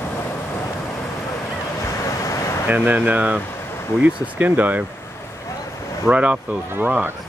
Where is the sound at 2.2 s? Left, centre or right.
Left.